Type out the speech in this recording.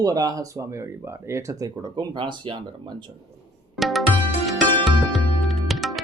வராக சுவாமி வழிபாடு ஏற்றத்தை கொடுக்கும். ராசியா நிறம் மஞ்சள்.